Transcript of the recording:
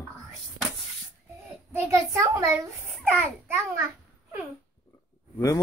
내가 정말 무슨 정말. 외모.